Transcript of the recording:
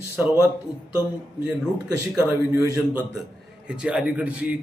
सर्वात उत्तम म्हणजे लूट कशी करावी नियोजनबद्ध ह्याची अलीकडची.